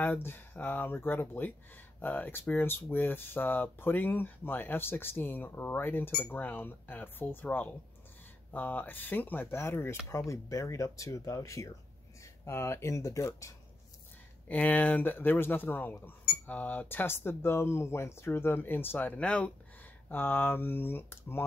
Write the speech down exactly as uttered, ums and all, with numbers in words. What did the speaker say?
Uh, regrettably, uh, experience with uh, putting my F sixteen right into the ground at full throttle. Uh, I think my battery is probably buried up to about here uh, in the dirt. And there was nothing wrong with them. Uh, tested them, went through them inside and out. Um, my